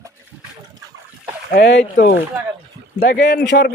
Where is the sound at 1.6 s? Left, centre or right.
Left.